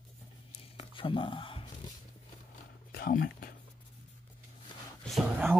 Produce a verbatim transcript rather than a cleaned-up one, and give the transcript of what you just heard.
From a comic. So I